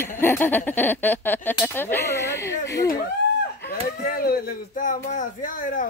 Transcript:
No, ¿sabes qué? ¿Sabes qué? Le gustaba más así era.